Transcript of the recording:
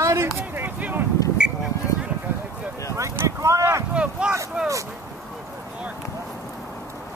Right kick, quiet.